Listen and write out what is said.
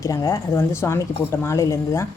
வைக்கிறாங்க. அது வந்து சுவாமிக்கு போட்ட மாலையிலேருந்து தான்.